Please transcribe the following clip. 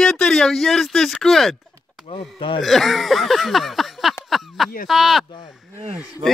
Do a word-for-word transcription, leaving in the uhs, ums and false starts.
Meter jou eerste skoot. Well done. Yes, well done. Yes, well.